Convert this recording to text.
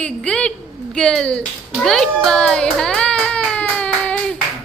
Good girl, good boy, hi.